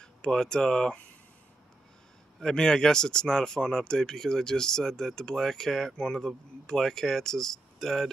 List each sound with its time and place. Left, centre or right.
0.0 s speech: centre
2.4 s speech: centre